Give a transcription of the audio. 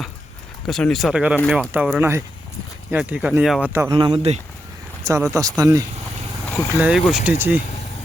कसं निसर्गरम्य वातावरण आहे या ठिकाणी. या वातावरणामध्ये चालत असताना कुठल्याही गोष्टीची.